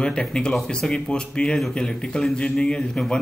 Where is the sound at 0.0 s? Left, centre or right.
Centre.